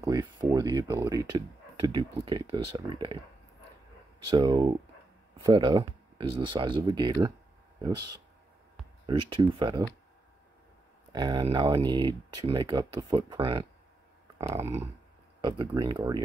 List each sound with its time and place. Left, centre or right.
0.0 s a sound: centre
1.8 s speech: right
4.3 s speech: centre
9.3 s speech: right
11.1 s speech: centre
14.5 s a sound: centre
15.4 s speech: centre